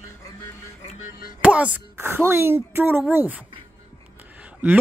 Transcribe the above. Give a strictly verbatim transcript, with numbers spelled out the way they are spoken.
Bust clean through the roof.